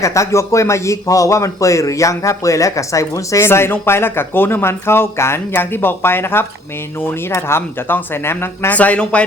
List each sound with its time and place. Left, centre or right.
0.0 s a man's voice: left; by 9.2 s centre